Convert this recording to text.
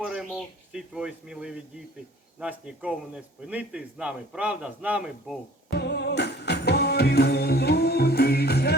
Боремо всі твої сміливі діти, нас нікому не спинити, з нами правда, з нами Бог.